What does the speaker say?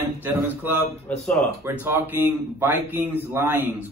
Gentlemen's Club. What's up? We're talking Vikings, Lions.